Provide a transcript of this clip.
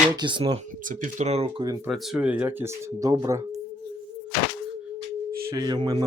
Якісно, це півтора року він працює, якість добра. Ще є в мене.